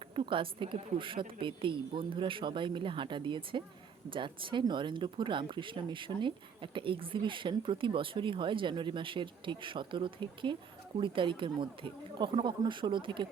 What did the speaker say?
একটু কাজ থেকে ফুরসত পেতেই বন্ধুরা সবাই মিলে হাঁটা দিয়েছে, যাচ্ছে নরেন্দ্রপুর রামকৃষ্ণ মিশনে। একটা এক্সিবিশন প্রতি বছরই হয় জানুয়ারি মাসের ঠিক 17 থেকে 20 তারিখের মধ্যে, কখনো কখনো 16 থেকে।